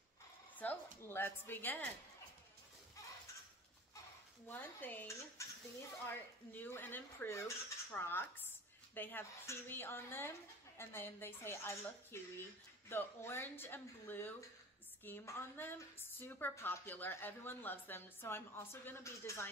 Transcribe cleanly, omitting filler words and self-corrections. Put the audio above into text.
So let's begin. One thing, these are new and improved Crocs. They have kiwi on them, and then they say, I love kiwi. The orange and blue scheme on them, super popular. Everyone loves them. So I'm also going to be designing